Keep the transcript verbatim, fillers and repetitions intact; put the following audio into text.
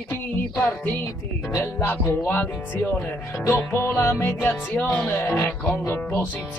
I partiti della coalizione, dopo la mediazione con l'opposizione.